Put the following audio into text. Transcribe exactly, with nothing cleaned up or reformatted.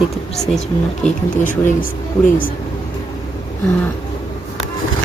দেখতে পারছে, এই জন্য আর কি এখান থেকে সরে গেছে, উড়ে গেছে।